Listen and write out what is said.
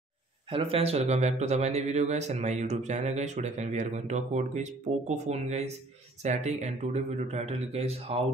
Hello friends, welcome back to the my new video guys and my YouTube channel guys. Today friends we are going to talk about guys Poco phone guys setting, and today video title guys how